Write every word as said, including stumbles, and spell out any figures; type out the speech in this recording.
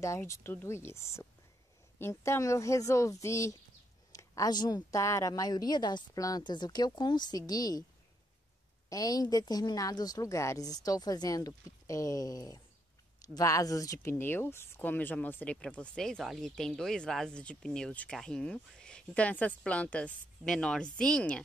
De tudo isso. Então eu resolvi ajuntar a maioria das plantas, o que eu consegui, em determinados lugares. Estou fazendo é, vasos de pneus, como eu já mostrei pra vocês. Ó, ali tem dois vasos de pneus de carrinho. Então essas plantas menorzinhas,